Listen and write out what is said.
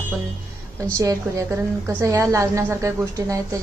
आपण पण शेअर करूया, कारण कसं ह्या लाजण्यासारख्या गोष्टी नाहीत.